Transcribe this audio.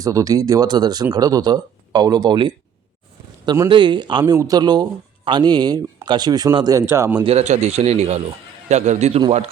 दिसत होती. देवाचं दर्शन घडत होतं पावलोपावली. तर मंडळी, आम्ही उतरलो आणि काशी विश्वनाथ यांच्या मंदिराच्या दिशेने निघालो. त्या गर्दीतून वाट.